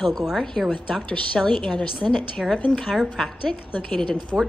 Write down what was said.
Kilgore here with Dr. Shelly Anderson at Terrapin Chiropractic, located in Fort